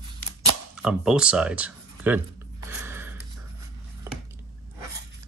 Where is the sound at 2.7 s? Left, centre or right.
Centre.